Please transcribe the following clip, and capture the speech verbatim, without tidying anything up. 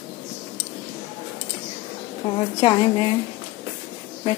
और चाय में मैं।